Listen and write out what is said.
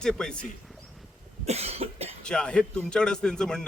पैसे जे आहेत तुमच्याकडे असं त्यांचं म्हणणं.